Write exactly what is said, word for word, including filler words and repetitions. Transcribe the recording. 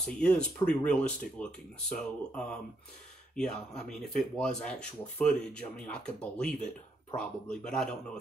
Is pretty realistic looking. So, um, yeah, I mean, if it was actual footage, I mean, I could believe it probably, but I don't know.